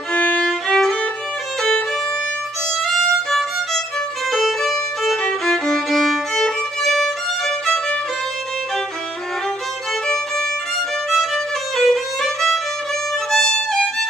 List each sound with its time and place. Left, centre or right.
0.1 s music: left
0.5 s music: centre
2.8 s violin: centre
11.1 s violin: centre